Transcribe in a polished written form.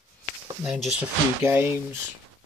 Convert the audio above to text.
And then just a few games.